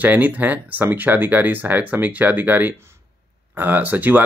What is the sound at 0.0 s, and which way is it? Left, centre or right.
Speech, right.